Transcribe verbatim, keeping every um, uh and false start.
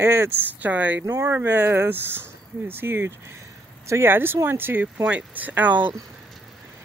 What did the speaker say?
It's ginormous. It's huge. So yeah, I just want to point out.